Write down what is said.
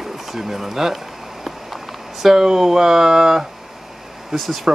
Let's zoom in on that. So this is from